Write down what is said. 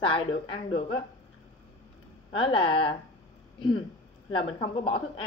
Xài được, ăn được á, đó là mình không có bỏ thức ăn.